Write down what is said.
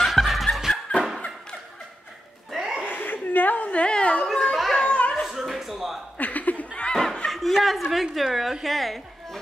Nailed it. Oh my God. Sir Mix-a-Lot. Yes, Victor, okay.